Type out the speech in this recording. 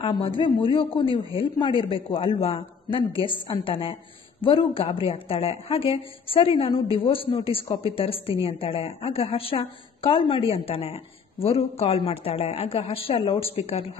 ಆ ಮದುವೆ ಮುರಿಯೋಕ್ಕೂ ನೀವು ಹೆಲ್ಪ್ ಮಾಡಿರ್ಬೇಕು ಅಲ್ವಾ, ನನ್ ಗೆಸ್ ಅಂತಾನೆ. ವರು ಗಾಬರಿ ಆಗ್ತಾಳೆ. ಹಾಗೆ ಸರಿ ನಾನು divorce notice copy ತರಿಸ್ತೀನಿ ಅಂತಾಳೆ. ಆಗ ಹರ್ಷ ಕಾಲ್ ಮಾಡಿ ಅಂತಾನೆ. ವರು ಕಾಲ್ ಮಾಡ್ತಾಳೆ. ಆಗ ಹರ್ಷ ಲೌಡ್ ಸ್ಪೀಕರ್.